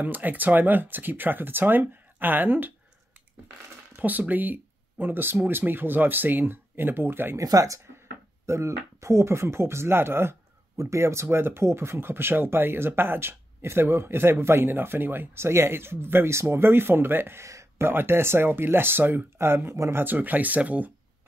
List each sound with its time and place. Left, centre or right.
0.0 s speech: right
3.9 s speech: right
7.3 s speech: right
8.5 s speech: right
10.8 s speech: right